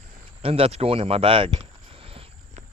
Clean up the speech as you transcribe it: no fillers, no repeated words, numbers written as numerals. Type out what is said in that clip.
And that's going in my bag.